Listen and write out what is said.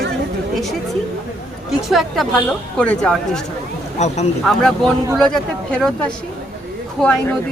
যেহেতু এসেছি, কিছু একটা ভালো করে যাওয়ার চেষ্টা করব। আমরা বনগুলো যাতে ফেরত আসি, খোয়াই নদী।